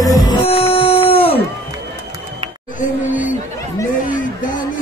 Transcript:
אמילי מידני.